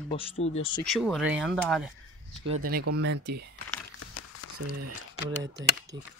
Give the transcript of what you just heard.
Studios ci vorrei andare. Scrivete nei commenti se volete che.